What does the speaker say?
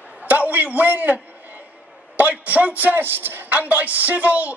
That we win by protest and by civil